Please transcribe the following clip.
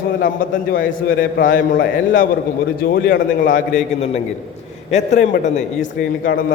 മുതൽ 55 വയസ്സ് വരെ പ്രായമുള്ള എല്ലാവർക്കും ഒരു ജോലിയാണ് നിങ്ങൾ ആഗ്രഹിക്കുന്നുണ്ടെങ്കിൽ എത്രയും പെട്ടെന്ന് ഈ സ്ക്രീനിൽ കാണുന്ന.